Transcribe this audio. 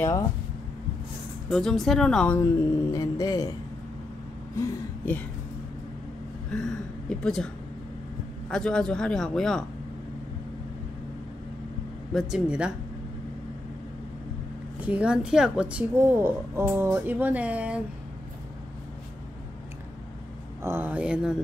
요즘 새로 나온 애인데, 예, 이쁘죠? 아주 아주 화려하고요. 멋집니다. 기간티아 꽃이고, 이번엔 얘는.